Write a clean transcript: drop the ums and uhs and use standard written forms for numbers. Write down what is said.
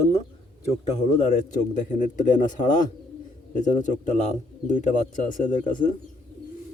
জন্য চোখটা হলুদ। আর এর চোখ দেখেন, এর তো ডেনা ছাড়া, এই জন্য চোখটা লাল। দুইটা বাচ্চা আছে এদের কাছে।